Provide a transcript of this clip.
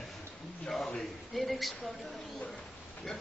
Charlie. It exploded the war.